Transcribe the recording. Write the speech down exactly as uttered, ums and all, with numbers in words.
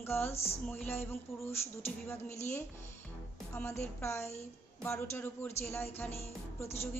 Girls, মহিলা এবং পুরুষ দুটি বিভাগ মিলিয়ে আমাদের প্রায় বারোটার ওপর জেলা এখানে প্রতিযোগী।